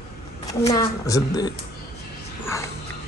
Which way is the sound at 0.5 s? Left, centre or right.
Centre.